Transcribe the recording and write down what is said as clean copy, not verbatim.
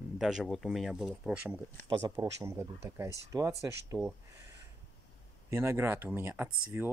Даже вот у меня была в позапрошлом году такая ситуация, что виноград у меня отцвел.